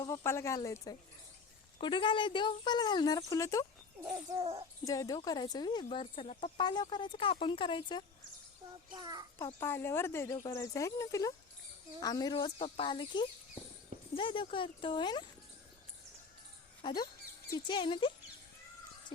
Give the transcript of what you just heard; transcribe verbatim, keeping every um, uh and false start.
पप्पाला घालायचंय. कुठे घालायचं? देव बाप्पाला घालणार फुलं तू? जयदेव करायचं बी. बरं चला, पप्पा आल्यावर करायचं का आपण करायचं? पप्पा आल्यावर जयदेव करायचं आहे ना पिलू? आम्ही रोज पप्पा आले की जयदेव करतो आहे ना. अदो चिची आहे ना ती.